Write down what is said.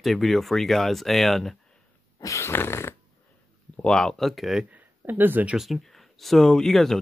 Video for you guys, and wow, okay, this is interesting. So you guys know